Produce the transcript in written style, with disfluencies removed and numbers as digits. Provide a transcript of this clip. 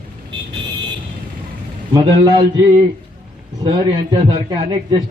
मदनलालजी sir यांच्यासारख्या अनेक ज्येष्ठ.